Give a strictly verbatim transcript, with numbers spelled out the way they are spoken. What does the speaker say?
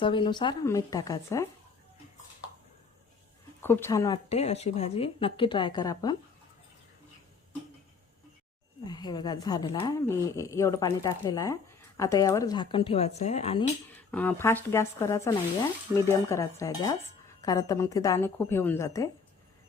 चवीनुसार मीठ टाकायचं आहे. खूप छान वाटते अशी भाजी, नक्की ट्राय करा आपण. हे बघा, झालेलं आहे. मी एवढं पाणी टाकलेलं आहे. आता यावर झाकण ठेवायचं आहे आणि फास्ट गॅस करायचा नाही आहे, मीडियम करायचा आहे गॅस, कारण तर मग ते दाणे खूप हे होऊन जाते.